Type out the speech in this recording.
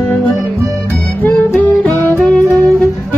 (no speech)